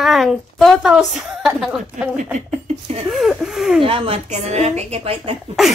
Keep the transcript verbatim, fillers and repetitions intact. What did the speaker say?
Ang two thousand ang utang na. Salamat kay na kay kay.